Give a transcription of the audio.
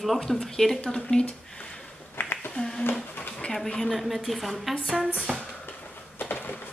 Vlog, dan vergeet ik dat ook niet. Ik ga beginnen met die van Essence.